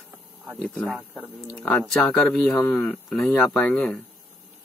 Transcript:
इतना आज चाहकर भी हम नहीं आ पाएंगे।